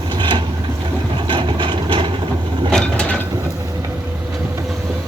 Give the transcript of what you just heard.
(no speech)